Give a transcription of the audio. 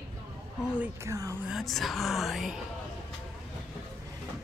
Holy cow, that's high.